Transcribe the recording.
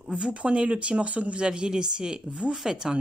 Vous prenez le petit morceau que vous aviez laissé, vous faites un